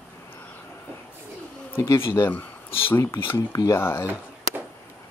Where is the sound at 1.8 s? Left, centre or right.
Left.